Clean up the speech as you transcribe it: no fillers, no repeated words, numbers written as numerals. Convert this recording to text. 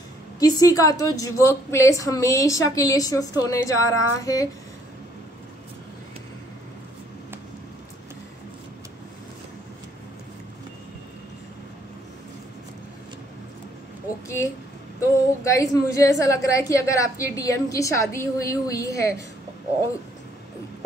किसी का तो वर्क प्लेस हमेशा के लिए शिफ्ट होने जा रहा है। ओके, तो गाइज मुझे ऐसा लग रहा है कि अगर आपकी डीएम की शादी हुई हुई है।